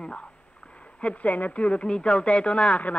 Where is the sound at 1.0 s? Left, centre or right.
Left.